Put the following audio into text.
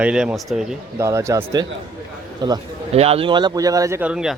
पहिले मस्तपैकी दादाच्या हस्ते. चला, हे अजून मला पूजा करायचे करून घ्या.